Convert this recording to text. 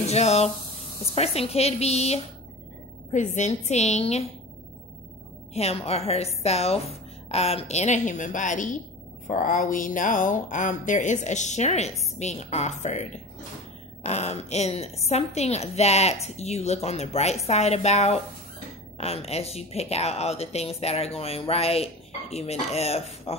Angel. This person could be presenting him or herself in a human body, for all we know. There is assurance being offered in something that you look on the bright side about as you pick out all the things that are going right, even if a